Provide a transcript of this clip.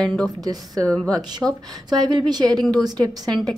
End of this workshop. So I will be sharing those tips and